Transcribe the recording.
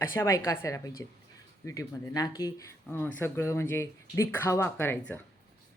अशा बायका असायला पाहिजेत यूट्यूबमध्ये, ना की सगळं म्हणजे दिखावा करायचं.